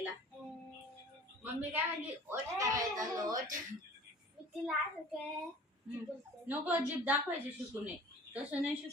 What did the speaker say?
Mummy काय म्हणली? ओट करायचा लोट. मी तिला असं काय नको, जीभ दाखवायची शिकू नये, तसं नाही.